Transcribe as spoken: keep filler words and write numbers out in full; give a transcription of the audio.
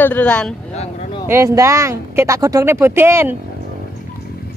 Terusan. Wis ndang, kita godhogne Bodin.